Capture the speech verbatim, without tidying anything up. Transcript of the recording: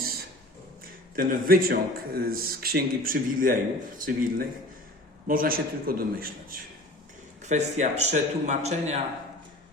Ten wyciąg z Księgi Przywilejów Cywilnych można się tylko domyślać. Kwestia przetłumaczenia.